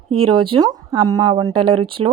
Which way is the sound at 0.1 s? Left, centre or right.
Right.